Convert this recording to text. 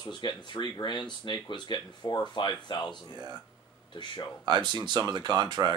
Was getting 3 grand. Snake was getting 4,000 or 5,000. Yeah. To show. I've seen some of the contracts.